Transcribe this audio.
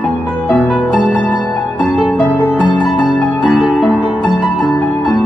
(no speech)